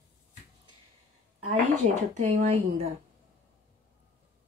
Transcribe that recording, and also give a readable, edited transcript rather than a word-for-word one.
Aí, gente, eu tenho ainda.